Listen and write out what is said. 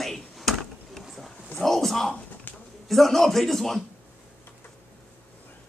It's an old song. He said, no, I play this one.